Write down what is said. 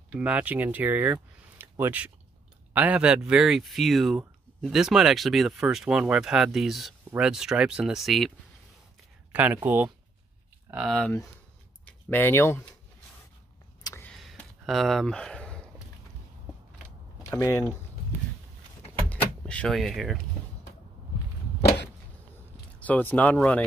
Matching interior, which I have had very few. This might actually be the first one where I've had these red stripes in the seat. Kind of cool. Manual. I mean, let me show you here. So it's non-running.